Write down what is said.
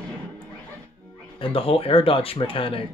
And the whole air dodge mechanic.